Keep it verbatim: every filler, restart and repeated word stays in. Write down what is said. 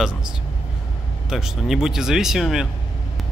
Обязанность. Так что не будьте зависимыми.